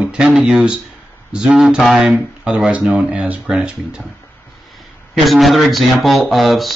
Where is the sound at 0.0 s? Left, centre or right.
Centre.